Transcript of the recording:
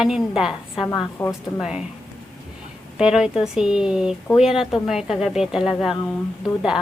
Paninda sa mga customer. Pero ito si Kuya na Tumer kagabi, talagang duda.